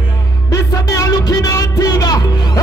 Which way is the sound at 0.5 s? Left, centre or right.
Left.